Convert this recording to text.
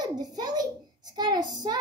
The filly has got a.